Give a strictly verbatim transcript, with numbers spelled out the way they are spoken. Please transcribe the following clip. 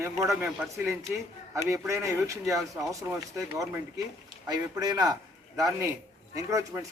మేము కూడా మేము పరిశీలించి అవి ఎప్పుడైనా ఎవిక్షన్ చేయాల్సిన అవసరం వస్తే గవర్నమెంట్కి అవి ఎప్పుడైనా దాన్ని ఎంక్రోచ్మెంట్స్.